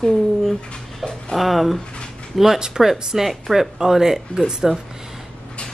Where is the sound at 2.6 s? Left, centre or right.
Centre.